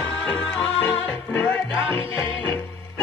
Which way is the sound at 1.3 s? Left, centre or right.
Left.